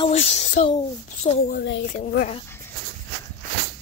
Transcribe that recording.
Was so, so amazing, bro.